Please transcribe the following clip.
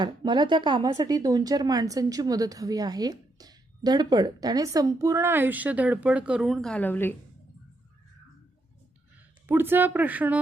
मला त्या कामासाठी दोन चार माणसांची मदत हवी आहे. धडपड. त्याने संपूर्ण आयुष्य धडपड करून घालवले. पुढचा प्रश्न.